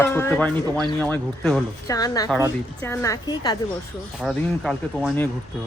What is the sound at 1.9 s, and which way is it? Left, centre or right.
Speech, centre.